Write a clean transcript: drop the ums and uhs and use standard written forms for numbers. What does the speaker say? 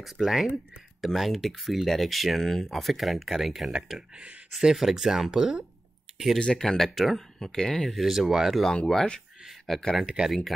Explain the magnetic field direction of a current carrying conductor. Say for example, here is a conductor, okay, here is a wire, long wire, a current carrying